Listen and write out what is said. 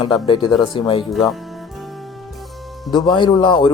Update ചെയ്ത resume അയക്കുക. ദുബായിലുള്ള ഒരു